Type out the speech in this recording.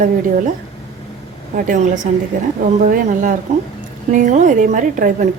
வீடியோவில் பாட்டி உங்களை சந்திக்கிறேன். ரொம்பவே நல்லாயிருக்கும். நீங்களும் இதே மாதிரி ட்ரை பண்ணி.